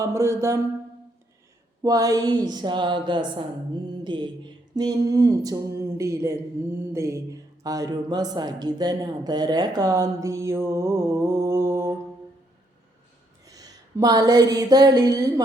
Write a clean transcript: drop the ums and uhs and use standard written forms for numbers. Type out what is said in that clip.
അമൃതം. വൈശാഖസന്ധ്യേ നിൻ ചുണ്ടിലെന്തേ അരുമസഹിതനധരകാന്തിയോ. മലരിതളിൽ.